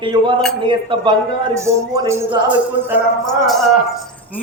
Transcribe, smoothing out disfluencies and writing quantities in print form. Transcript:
యువరాన్ని ఎత్త బంగారు బొమ్మ నేను సాదుకుంటానమ్మా.